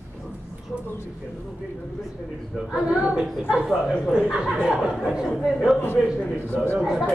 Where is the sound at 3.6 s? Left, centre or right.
Centre.